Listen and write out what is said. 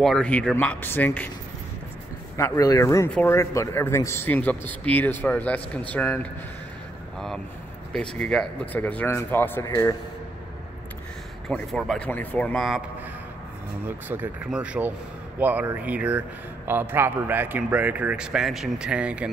Water heater, mop sink. Not really a room for it, but everything seems up to speed as far as that's concerned. Basically got, looks like a Zurn faucet here. 24 by 24 mop. Looks like a commercial water heater, proper vacuum breaker, expansion tank, and